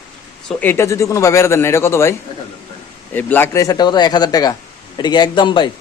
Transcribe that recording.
So এটা যদি কোনো ভাবে দেন না, এটা কত ভাই? এই ব্ল্যাক রাইসারটা কত? 1000 টাকা। এটা কি একদম ভাই?